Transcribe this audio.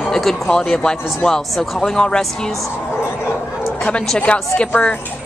A good quality of life as well. So calling all rescues, come and check out Skipper.